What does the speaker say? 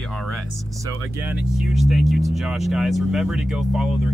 RS. So again, huge thank you to Josh, guys. Remember to go follow their